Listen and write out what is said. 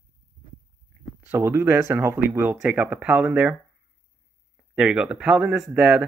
So we'll do this, and hopefully we'll take out the Paladin there. There you go. The Paladin is dead.